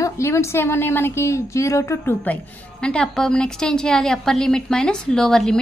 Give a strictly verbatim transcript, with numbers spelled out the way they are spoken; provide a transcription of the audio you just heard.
Limits ఏమున్నాయి మనకి? Zero to two pi. అంటే అప్పర్ నెక్స్ట్ ఏం చేయాలి? Upper limit minus lower limit.